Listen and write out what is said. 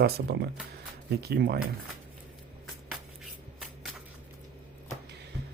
Засобами, які має.